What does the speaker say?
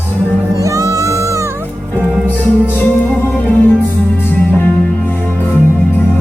귀여워.